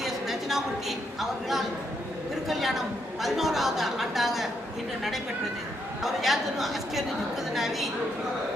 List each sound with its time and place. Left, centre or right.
0.0 s a sound: centre
2.5 s a woman's voice: centre
6.0 s a woman's voice: centre